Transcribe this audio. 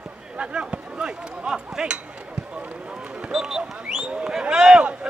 Ladrão, dois, ó, vem.